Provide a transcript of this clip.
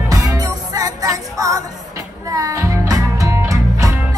You said thanks for the.